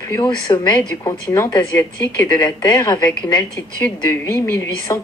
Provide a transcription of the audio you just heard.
Plus haut sommet du continent asiatique et de la Terre avec une altitude de 8800.